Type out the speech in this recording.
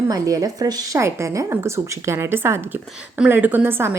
മല്ലിയില ഫ്രഷായിട്ട് തന്നെ നമുക്ക് സൂക്ഷിക്കാനായിട്ട് സാധിക്കും. നമ്മൾ എടുക്കുന്ന സമയത്ത്.